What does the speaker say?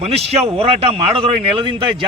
ಮನುಷ್ಯ ಹೋರಾಟ ಮಾಡಿದ್ರು ಈ ನೆಲದಿಂದ.